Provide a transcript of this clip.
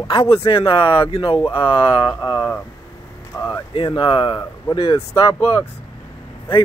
I was in, what is Starbucks? They